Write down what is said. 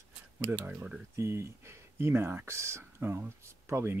What did I order? The Emax. Oh, it's probably an